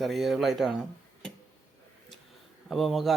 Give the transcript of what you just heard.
ചെറിയൊരു ഫ്ലൈറ്റാണ്. അപ്പോൾ നമുക്ക്.